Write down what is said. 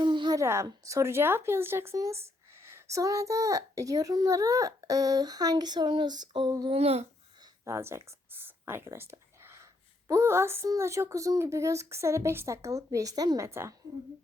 Yorumlara soru cevap yazacaksınız. Sonra da yorumlara hangi sorunuz olduğunu yazacaksınız arkadaşlar. Bu aslında çok uzun gibi gözükse de 5 dakikalık bir iş, değil mi Mete?